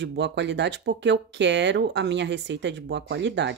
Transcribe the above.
De boa qualidade, porque eu quero a minha receita de boa qualidade.